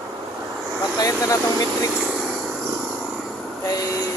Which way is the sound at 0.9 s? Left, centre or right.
Left.